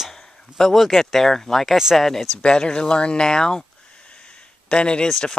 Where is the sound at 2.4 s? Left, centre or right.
Left.